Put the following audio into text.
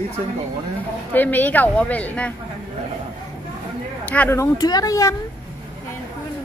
Tænke over det. Det er mega overvældende. Har du nogle dyr derhjemme? Ja, en hund.